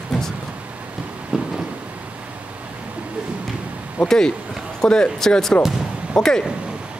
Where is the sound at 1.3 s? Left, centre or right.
Right.